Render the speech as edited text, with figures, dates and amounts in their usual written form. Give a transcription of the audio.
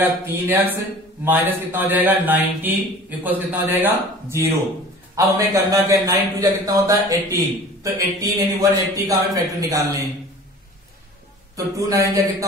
3x minus कितना हो जाएगा 90 इक्वल कितना हो जाएगा 0। अब हमें करना क्या है, 9 2 जा कितना होता है 18, तो 18 यानी 180 का हमें फैक्टर निकालने हैं। तो 2 9 जा कितना।